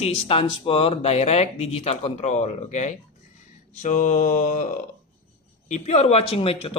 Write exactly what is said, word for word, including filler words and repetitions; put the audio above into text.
Stands for Direct Digital Control, okay? So, if you are watching my tutorial,